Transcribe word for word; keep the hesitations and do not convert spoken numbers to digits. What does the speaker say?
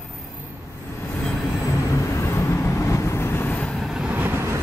(no speech)